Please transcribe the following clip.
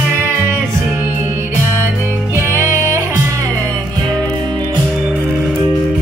마시려는 게 아니야.